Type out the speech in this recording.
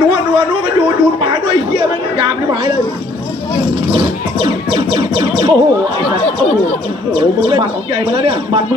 นัวนัวนัวกันอยู่ดูดปากด้วยเฮียแม่งหยาบที่หมายเลย โอ้โหไอ้สัสโอ้โห โอ้โหมึงเล่นของใหญ่มาแล้วเนี่ย บัตร